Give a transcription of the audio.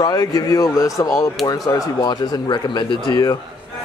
Brian give you a list of all the porn stars he watches and recommended to you?